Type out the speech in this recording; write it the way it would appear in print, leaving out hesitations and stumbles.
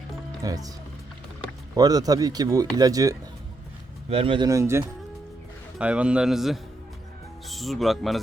Evet. Bu arada tabii ki bu ilacı vermeden önce hayvanlarınızı susuz bırakmanız.